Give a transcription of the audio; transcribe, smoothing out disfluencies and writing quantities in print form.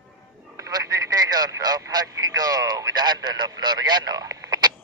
It was the stations of Hachigo with the handle of Loriano.